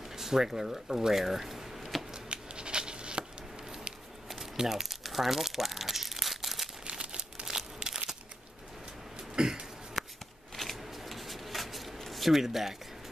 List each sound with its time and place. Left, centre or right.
0.1 s speech: centre
2.1 s a sound: right
4.6 s crumpling: centre
6.9 s crumpling: right
7.8 s crushing: right
9.3 s cough: right
10.0 s shuffling cards: centre
12.4 s speech: centre